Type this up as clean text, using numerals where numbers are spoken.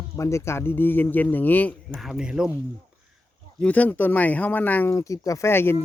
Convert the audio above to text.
บรรยากาศดีๆเย็นๆอย่างนี้นะครับเนี่ยร่ม อยู่เทิงต้นไม้เฮามานั่งจิบกาแฟเย็น